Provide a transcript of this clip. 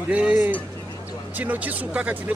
Kino kisukka kati.